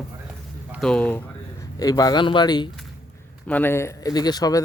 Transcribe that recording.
তো এই বাগান বাড়ি মানে এদিকে সবে।